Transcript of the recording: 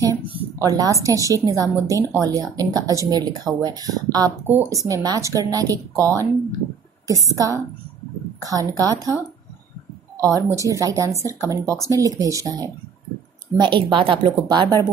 हैं। और लास्ट है शेख निज़ामुद्दीन औलिया, इनका अजमेर लिखा हुआ है। आपको इसमें मैच करना है कि कौन किसका खानकाह था और मुझे right answer comment box में लिख भेजना है। मैं एक बात आप लोग को बार बार।